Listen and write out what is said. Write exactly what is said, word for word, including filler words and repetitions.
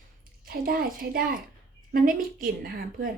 ใช้ได้ใช้ได้ มันไม่มีกลิ่นนะคะเพื่อน